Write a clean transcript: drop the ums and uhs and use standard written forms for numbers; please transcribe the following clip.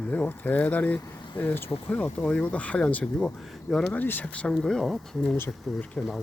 대단히 좋고요. 또 이것도 하얀색이고 여러 가지 색상도요. 분홍색도 이렇게 나오고.